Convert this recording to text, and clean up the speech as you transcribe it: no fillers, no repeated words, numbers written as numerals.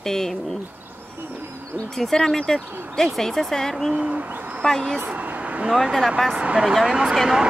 Sinceramente, se dice ser un país, no el de la paz, pero ya vemos que no.